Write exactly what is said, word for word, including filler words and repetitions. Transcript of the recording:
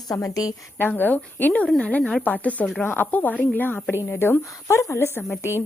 சம்மந்தி, நாங்கள் இன்னொரு நல்ல நாள் பார்த்து சொல்கிறோம், அப்போ வாரீங்களா அப்படின்னதும் பரவாயில்ல சம்மந்தி.